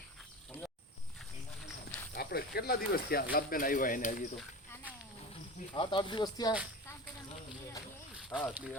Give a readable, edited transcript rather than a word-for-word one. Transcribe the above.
આપણે કેટલા દિવસ થયા લાભબેન આવ્યા એને? હજી તો 7-8 દિવસ થયા. હા.